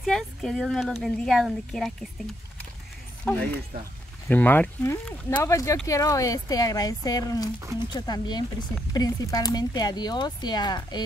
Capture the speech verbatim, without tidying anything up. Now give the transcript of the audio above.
Gracias, que Dios me los bendiga donde quiera que estén. Ahí está. ¿Y Mari? Mm, no, pues yo quiero este, agradecer mucho también, principalmente a Dios y a...